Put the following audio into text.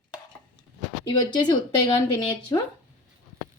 ఇవి వచ్చేసి ఉత్తగా తినేయచ్చు.